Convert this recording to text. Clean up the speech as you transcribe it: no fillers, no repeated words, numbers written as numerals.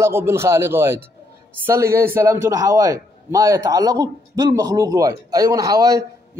Bilkhaaliqi waaye. Salliga iyo salaamtuna waxaa waaye maa yatacallaqu bilmakhluuqi waaye, ayaguna waxaa waaye.